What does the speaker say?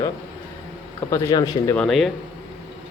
Kapatacağım şimdi vanayı.